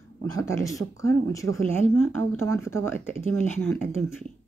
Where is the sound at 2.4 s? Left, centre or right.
Centre.